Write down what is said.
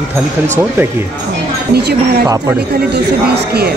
थाली खाली 100 रुपये की है। नीचे महाराजा पापड़। थाली खाली 220 की है।